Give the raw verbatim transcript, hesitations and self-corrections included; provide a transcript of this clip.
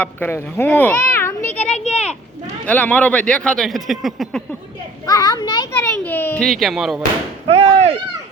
કરે છે હું. हम नहीं करेंगे. એલા, મારો ભાઈ દેખાતો નથી. और हम नहीं करेंगे. ઠીક હે મારો ભાઈ. ઓય!